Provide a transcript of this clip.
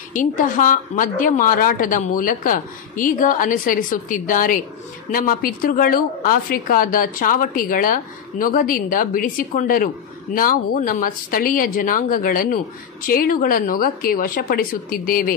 ಇಂತಹ ಮದ್ಯ ಮಾರಾಟದ ಮೂಲಕ ಈಗ ಅನುಸರಿಸುತ್ತಿದ್ದಾರೆ. ನಮ್ಮ ಪಿತೃಗಳು ಆಫ್ರಿಕಾದ ಚಾವಟಿಗಳ ನೊಗದಿಂದ ಬಿಡಿಸಿಕೊಂಡರು. ನಾವು ನಮ್ಮ ಸ್ಥಳೀಯ ಜನಾಂಗಗಳನ್ನು ಚೇಳುಗಳ ನೊಗಕ್ಕೆ ವಶಪಡಿಸುತ್ತಿದ್ದೇವೆ.